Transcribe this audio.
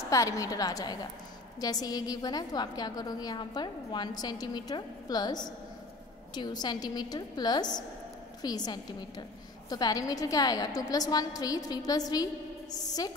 Perimeter आ जाएगा। जैसे ये गिवन है तो आप क्या करोगे यहाँ पर 1 centimetre plus 2 centimetre plus 3 centimetre, तो पेरीमीटर क्या आएगा 2 + 1 3, 3 + 3 6।